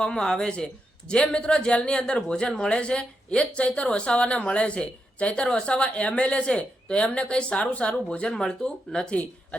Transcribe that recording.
આવે છે. જે મિત્રો જેલની અંદર ભોજન મળે છે એ જ ચૈતર વસાવાને મળે છે. ચૈતર વસાવા એમએલએ છે તો એમને કંઈ સારું સારું ભોજન મળતું નથી.